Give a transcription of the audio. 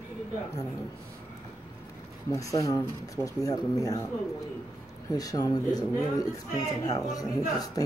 I don't know. My son is supposed to be helping me out. He's showing me these really expensive houses, and he just thinks.